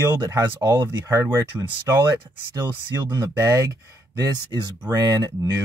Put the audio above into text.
It has all of the hardware to install it, still sealed in the bag. This is brand new.